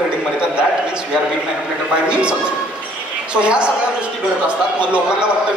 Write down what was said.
Herding मध्ये, तर that means we are being manipulated by memes also. So ह्या सगळ्या गोष्टी घडत असतात. मग लोकांना वाटतं.